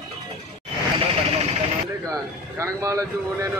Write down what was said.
Kanaka Mahalakshmi union.